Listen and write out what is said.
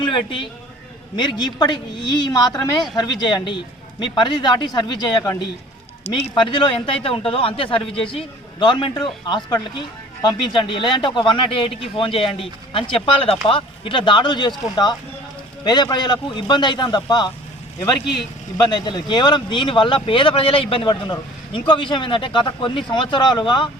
పెట్టి మీరు ఇప్పటి ఈ మాత్రమే సర్వీస్ చేయండి, మీ పరిధి దాటి సర్వీస్ చేయకండి, మీ పరిధిలో ఎంత అయితే ఉంటుందో అంతే సర్వీస్ చేసి గవర్నమెంట్ హాస్పిటల్కి పంపించండి, లేదంటే ఒక 108కి ఫోన్ చేయండి అని చెప్పాలి తప్ప ఇట్లా దాడులు చేసుకుంటా పేద ప్రజలకు ఇబ్బంది అవుతుంది తప్ప ఎవరికి ఇబ్బంది అయితే లేదు. కేవలం దీనివల్ల పేద ప్రజలే ఇబ్బంది పడుతున్నారు. ఇంకో విషయం ఏంటంటే గత కొన్ని సంవత్సరాలుగా